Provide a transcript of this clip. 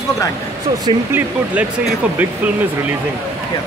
For granted. So simply put, let's say if a big film is releasing,